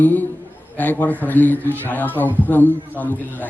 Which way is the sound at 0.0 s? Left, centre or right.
Left.